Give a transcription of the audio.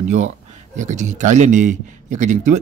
Ïoh ïa ka jinghikai lane ïa ka jingtbit.